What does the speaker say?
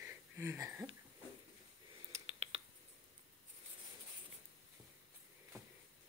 Na?